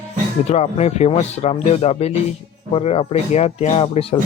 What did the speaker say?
મિત્રો, આપણે ફેમસ રામદેવ દાબેલી પર આપણે ગયા, ત્યાં આપણે.